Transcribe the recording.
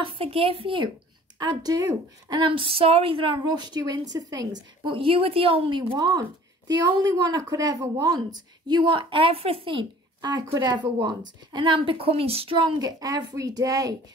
I forgive you. I do. And I'm sorry that I rushed you into things, but you were the only one. The only one I could ever want. You are everything I could ever want. And I'm becoming stronger every day.